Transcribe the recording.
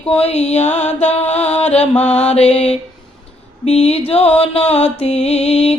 કોઈ આધાર મારે, બીજો નથી.